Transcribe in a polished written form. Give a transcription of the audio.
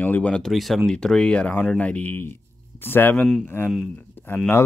Only went to 373 at 197 and another.